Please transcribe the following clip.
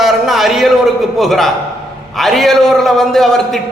அரியலூருக்கு போகிறார். அரியலூர்ல வந்து அவர்